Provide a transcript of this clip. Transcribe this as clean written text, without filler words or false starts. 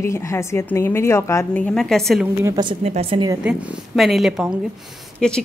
हैसियत नहीं है, मेरी औकात नहीं है, मैं कैसे लूँगी, मेरे पास इतने पैसे नहीं रहते, मैं नहीं ले पाऊँगी। ये।